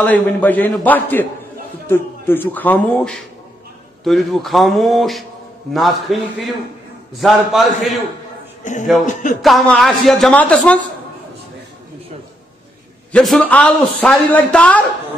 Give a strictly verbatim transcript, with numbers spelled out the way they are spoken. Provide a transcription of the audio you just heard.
ون بجے نہٕ بہہ تہِ، تُہۍ چھِو خاموش، تُہۍ روٗدوٕ خاموش، نعت خٲنی کٔرِو، زر پر کٔرِو۔ کانٛہہ ما آسہِ یتھ جماعتس منٛز ییٚمہِ سُنٛد آلو ساری لگہِ تار۔